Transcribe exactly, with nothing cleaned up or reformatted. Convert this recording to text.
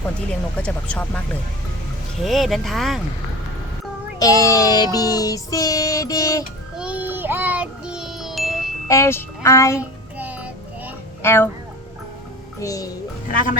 คนที่เลี้ยงนกก็จะแบบชอบมากเลย โอเค เดินทาง A B C D E F G H I L P ธนาทำ